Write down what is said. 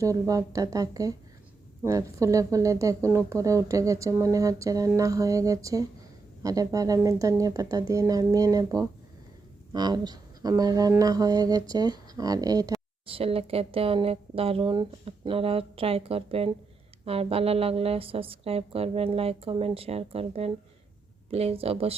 ঝোল ভাবটা থাকে। আর ফুলে ফুলে দেখুন উপরে উঠে গেছে, মনে হচ্ছে রান্না হয়ে গেছে। আর এবার আমি ধনিয়া পাতা দিয়ে নামিয়ে নেব। আর আমার রান্না হয়ে গেছে। আর এইটা আসলে খেতে অনেক দারুণ, আপনারা ট্রাই করবেন। আর ভালো লাগলে সাবস্ক্রাইব করবেন, like, comment, share করবেন প্লিজ অবশ্যই।